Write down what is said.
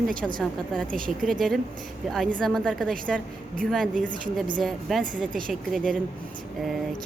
Çalışan avukatlara teşekkür ederim. Ve aynı zamanda arkadaşlar, güvendiğiniz için de bize, ben size teşekkür ederim.